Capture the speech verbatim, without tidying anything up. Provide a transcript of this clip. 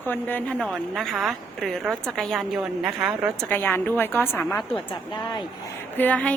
คนเดินถนนนะคะ หรือรถจักรยานยนต์นะคะ รถจักรยานด้วยก็สามารถตรวจจับได้ เพื่อให้